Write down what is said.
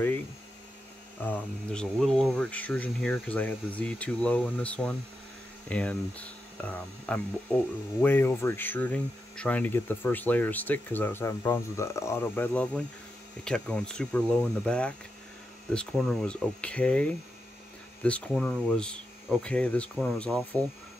There's a little over extrusion here because I had the Z too low in this one, and I'm way over extruding trying to get the first layer to stick because I was having problems with the auto bed leveling. It kept going super low in the back. This corner was okay. This corner was okay. This corner was awful.